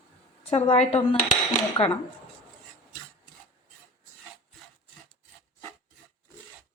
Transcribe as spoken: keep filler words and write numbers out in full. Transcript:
ചെറുതായിട്ടൊന്ന് മൂക്കണം.